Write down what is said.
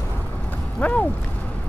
No.